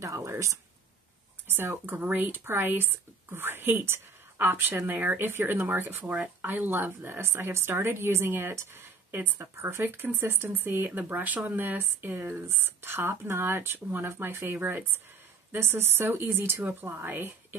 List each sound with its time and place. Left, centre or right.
0.0 s speech: right
1.5 s a woman's voice: right